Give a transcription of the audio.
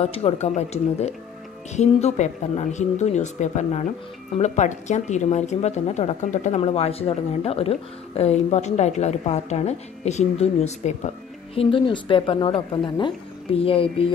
Priority കൊടുക്കാൻ പറ്റുന്നത് Hindu പേപ്പറിനാണ്, Hindu news പേപ്പറിനാണ്. നമ്മൾ പഠിക്കാൻ തീരുമാനിക്കുമ്പോൾ തന്നെ തുടക്കം തൊട്ട് നമ്മൾ വായിച്ചു തുടങ്ങേണ്ട ഒരു ഇമ്പോർട്ടന്റ് ആയിട്ടുള്ള ഒരു പാർട്ടാണ് Hindu news paper. Hindu news പേപ്പറിനോടൊപ്പം തന്നെ PIB.